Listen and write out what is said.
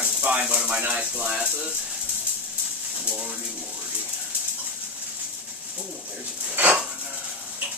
Find one of my nice glasses. Lordy, lordy. Oh, there's a good one.